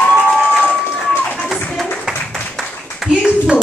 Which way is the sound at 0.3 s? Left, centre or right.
Centre.